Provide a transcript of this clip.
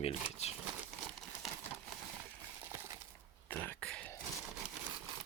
Мількіць. Так.